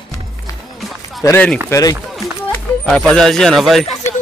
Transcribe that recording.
Pera aí, Lincoln, pera aí. Aí, rapaziadinha, nós vai.